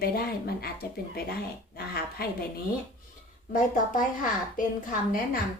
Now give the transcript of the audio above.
ไปได้มันอาจจะเป็นไปได้นะคะไพ่ใบนี้ ใบต่อไปค่ะ เป็นคำแนะนำ